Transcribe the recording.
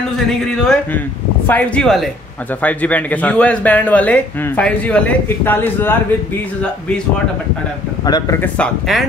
से नहीं खरीदोगे, 5G वाले। अच्छा, 5G band के साथ, US band वाले, 5G वाले 41,000 with 20 watt adapter के साथ। एंड।